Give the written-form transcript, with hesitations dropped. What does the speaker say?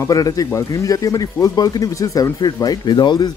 पर अटैच एक बालकनी मिल जाती है, हमारी first balcony which is 7 feet wide with all this.